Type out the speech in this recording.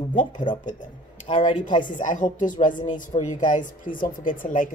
Won't put up with them. Alrighty, Pisces, I hope this resonates for you guys. Please don't forget to like.